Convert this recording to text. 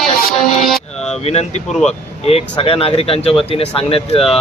विनंतीपूर्वक एक सगळ्या नागरिकांच्या वतीने सांगण्यात.